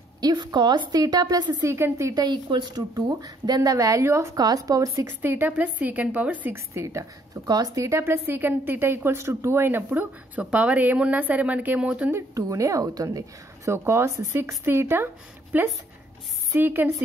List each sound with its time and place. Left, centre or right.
0.2 s a woman's voice: right
1.6 s speech: right
2.1 s a woman's voice: right
4.4 s a woman's voice: right
5.2 s a woman's voice: right
6.5 s speech: right
7.4 s a woman's voice: right
7.9 s a woman's voice: right
12.4 s a woman's voice: right
13.7 s a woman's voice: right